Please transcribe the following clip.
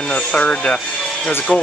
In the third, there was a goal.